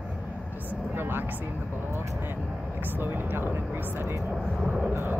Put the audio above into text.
Just relaxing the ball and like slowing it down and resetting.